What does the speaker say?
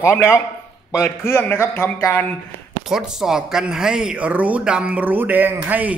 พร้อมแล้วเปิดเครื่องนะครับทำการทดสอบกันให้รู้ดำรู้แดงให้